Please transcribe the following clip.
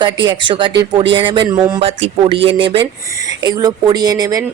কাঠি 100 কাঠির পরিয়ে নেবেন, মোমবাতি পরিয়ে নেবেন, এগুলো পরিয়ে নেবেন।